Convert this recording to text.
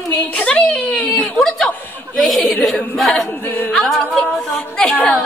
개다리 오른쪽 이름만 들어도 네.